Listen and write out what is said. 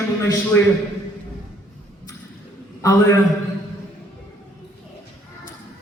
Знайшли. Але.